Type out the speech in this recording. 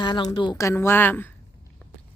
ลองดูกันว่า